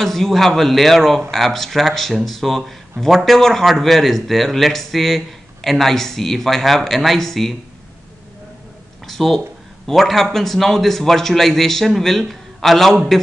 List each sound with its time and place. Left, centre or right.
0.0 s speech: centre
9.0 s a sound: centre
9.8 s speech: centre